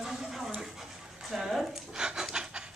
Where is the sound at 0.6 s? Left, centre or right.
Centre.